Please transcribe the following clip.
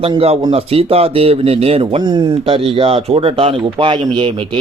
ఉన్న సీతాదేవిని నేను ఒంటరిగా చూడటానికి ఉపాయం ఏమిటి?